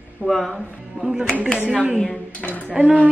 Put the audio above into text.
Wow. Ang laki kasi. Minsan lang yan. Minsan. Ano?